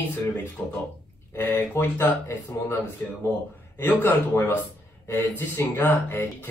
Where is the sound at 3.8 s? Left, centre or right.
Left.